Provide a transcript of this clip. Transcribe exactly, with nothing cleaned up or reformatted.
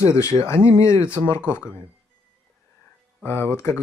Следующее. Они меряются морковками. А вот как